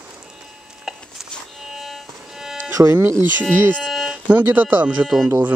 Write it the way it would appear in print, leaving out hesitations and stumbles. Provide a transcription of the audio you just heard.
Что, еще есть? Ну, где-то там жетон должен.